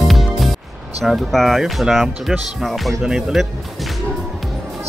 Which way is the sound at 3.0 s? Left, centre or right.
Centre.